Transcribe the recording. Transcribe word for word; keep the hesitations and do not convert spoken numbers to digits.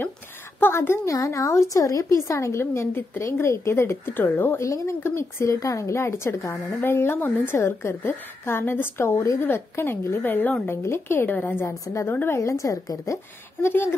അപ്പോൾ അത് ഞാൻ ആ ഒരു ചെറിയ പീസാണെങ്കിലും ഞാൻ ഇത് ഇത്രയും ഗ്രേറ്റ് ചെയ്ത് എടുത്തിട്ടുള്ളൂ. ഇല്ലെങ്കിൽ നിങ്ങൾക്ക് മിക്സിയിലിട്ടാണെങ്കിലും അടിച്ചെടുക്കാവുന്നതാണ്. വെള്ളമൊന്നും ചേർക്കരുത്, കാരണം ഇത് സ്റ്റോർ ചെയ്ത് വെക്കണമെങ്കിൽ വെള്ളം ഉണ്ടെങ്കിൽ കേടുവരാൻ ചാൻസ് ഉണ്ട്. അതുകൊണ്ട് വെള്ളം ചേർക്കരുത്. എന്നിട്ട് ഞാൻ